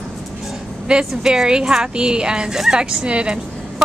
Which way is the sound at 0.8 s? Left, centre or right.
Right.